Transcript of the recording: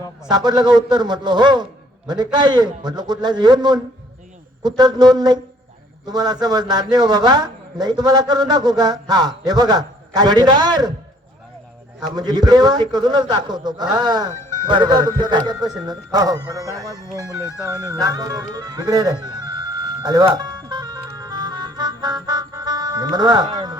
सापडलं का उत्तर? म्हटलं हो. म्हणे काय आहे? म्हटलं कुठल्याच हे नोंद. कुठंच नोंद नाही. तुम्हाला समजणार नाही हो बाबा. नाही. तुम्हाला करून दाखवू का? हा. हे बघा. काय? घडीदार. हा, म्हणजे इकडे वा. प्रकृतीकडूनच दाखवतो का? हा. तुमच्या बरोबर, ठीक आहे. डोक्यात बसेल ना? हो, बरोबर आहे. दाखव बघू. इकडे रे. अरे वा, नमन वा.